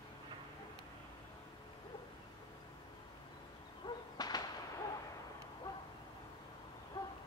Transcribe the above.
(no speech)